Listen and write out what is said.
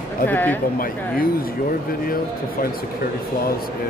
Other people might use your video to find security flaws.